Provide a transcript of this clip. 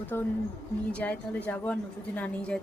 কোথাও নিয়ে যায় তাহলে যাবো, আর যদি না নিয়ে যায়।